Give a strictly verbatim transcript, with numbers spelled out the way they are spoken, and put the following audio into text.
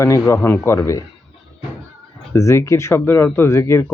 গ্রহণ করবে। জিকির শব্দের অর্থ জিকির।